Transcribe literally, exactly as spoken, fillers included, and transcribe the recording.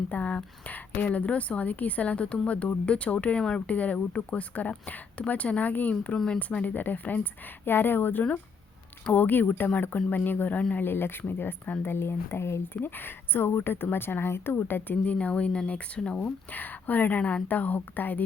ಅಂತ ಹೇಳಿದ್ರು. ಸೊ ಅದಕ್ಕೆ ಈ ಸಲ ಅಂತೂ ತುಂಬ ದೊಡ್ಡ ಚೌಟ್ರಿನೇ ಮಾಡಿಬಿಟ್ಟಿದ್ದಾರೆ ಊಟಕ್ಕೋಸ್ಕರ. ತುಂಬ ಚೆನ್ನಾಗಿ ಇಂಪ್ರೂವ್ಮೆಂಟ್ಸ್ ಮಾಡಿದ್ದಾರೆ ಫ್ರೆಂಡ್ಸ್. ಯಾರೇ ಹೋದ್ರೂ ಹೋಗಿ ಊಟ ಮಾಡ್ಕೊಂಡು ಬನ್ನಿ ಗೊರವನಹಳ್ಳಿ ಲಕ್ಷ್ಮೀ ದೇವಸ್ಥಾನದಲ್ಲಿ ಅಂತ ಹೇಳ್ತೀನಿ. ಸೊ ಊಟ ತುಂಬ ಚೆನ್ನಾಗಿತ್ತು. ಊಟ ತಿಂದು ನಾವು ಇನ್ನು ನೆಕ್ಸ್ಟು ನಾವು ಹೊರಡೋಣ ಅಂತ ಹೋಗ್ತಾ ಇದ್ದೀವಿ.